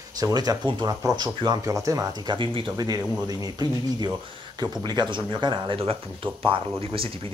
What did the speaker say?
Se volete appunto un approccio più ampio alla tematica, vi invito a vedere uno dei miei primi video che ho pubblicato sul mio canale, dove appunto parlo di questi tipi di